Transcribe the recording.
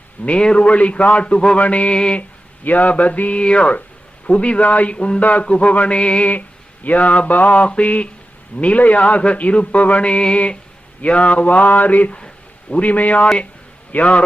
நேர்வழி காட்டுபவனே, யா பதீ புதிதாய் உண்டாக்குபவனே, யா பாகி நிலையாக இருப்பவனே, யா வாரிஸ் உரிமையா, யா.